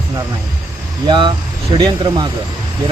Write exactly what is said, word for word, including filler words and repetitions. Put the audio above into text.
असणार नाही. या षडयंत्रमागं.